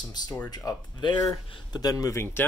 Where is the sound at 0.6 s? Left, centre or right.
Left.